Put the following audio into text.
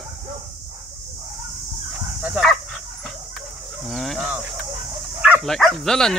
Đấy. Lệnh rất là.